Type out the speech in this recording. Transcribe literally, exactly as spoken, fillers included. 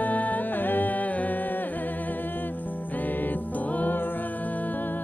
For us.